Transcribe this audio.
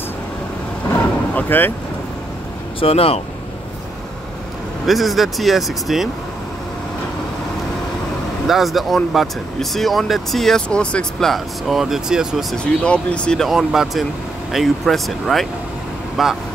Okay, so now this is the TS16. That's the on button. You see on the TS06 Plus or the TS06, you normally see the on button and you press it, right? But